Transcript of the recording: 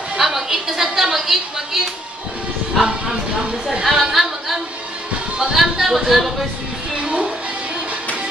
Ah, mag-eat na sad ta, mag-eat, mag-eat. Am, am, am, nasad. Ah, mag-am, mag-am. Mag-am ta, mag-am. Wala kay suy-suy mo.